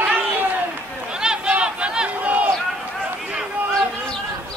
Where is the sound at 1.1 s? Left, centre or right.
Centre.